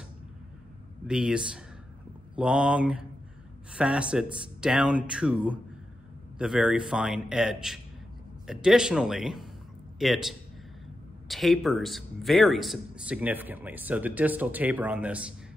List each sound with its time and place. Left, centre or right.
1.0 s a man's voice: centre